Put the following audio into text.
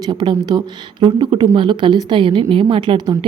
చెప్పడంతో రెండు కుటుంబాలు కలుస్తాయని నేను మాట్లాడుతుంటే.